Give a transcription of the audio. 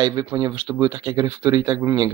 live'y, ponieważ to były takie gry, w które i tak bym nie grał.